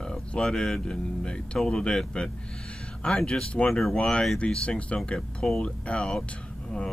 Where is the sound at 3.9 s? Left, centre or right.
Centre.